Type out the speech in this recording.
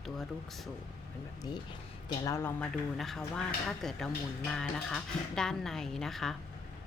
ตัวลูกสูบเป็นแบบนี้ เดี๋ยวเราลองมาดูนะคะว่าถ้าเกิดเราหมุนมานะคะ ด้านในนะคะ